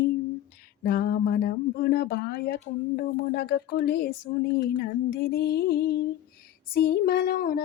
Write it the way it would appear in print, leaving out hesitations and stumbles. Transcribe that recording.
నా మనంబున బాయకుండుము నగకులేసుని నందిని సీమలోన.